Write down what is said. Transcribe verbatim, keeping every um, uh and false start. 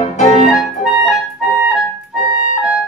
(no speech)